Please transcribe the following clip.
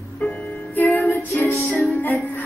You're a magician at